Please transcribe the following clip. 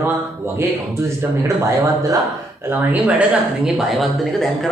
වගේ අමුතු සිස්ටම් එකකට බයවද්දලා ළමයින්ගෙන් වැඩ ගත්තා. ඉතින් මේ බයවද්දන එක දැන්.